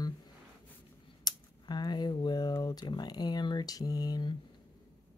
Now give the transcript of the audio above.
I will do my AM routine.